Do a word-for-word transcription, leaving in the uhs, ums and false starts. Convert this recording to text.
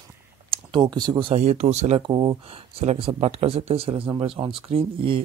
तो किसी को चाहिए तो सेलर को सेलर के साथ बात कर सकते हैं। Sellers number is on screen. ये।